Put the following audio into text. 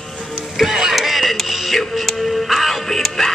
Go ahead and shoot. I'll be back.